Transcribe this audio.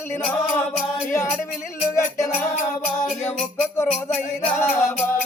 అడవిలిల్లు కట్టెనా, ఇక ఒక్కొక్క రోజైనా.